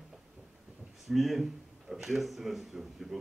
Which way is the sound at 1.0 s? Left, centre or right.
Centre.